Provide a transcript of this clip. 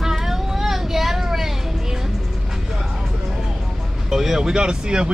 I want Gatorade. Oh yeah, we got to see if we